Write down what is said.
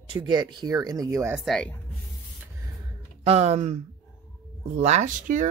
to get here in the USA. Last year,